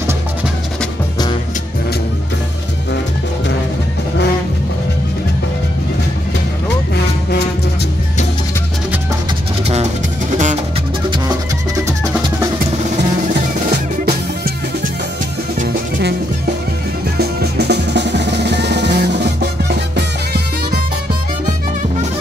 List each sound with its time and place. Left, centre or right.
10.3 s music: right
15.6 s music: right
17.2 s drum: right